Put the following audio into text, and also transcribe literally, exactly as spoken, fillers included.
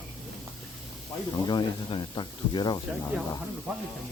종교는 이 세상에 딱 두 개라고 생각한다.